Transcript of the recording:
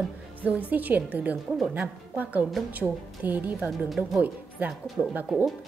Rồi di chuyển từ đường quốc lộ 5 qua cầu Đông Trù thì đi vào đường Đông Hội ra quốc lộ 3 cũ.